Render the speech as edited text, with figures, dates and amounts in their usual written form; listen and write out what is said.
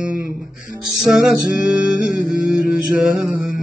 Sanadır canım.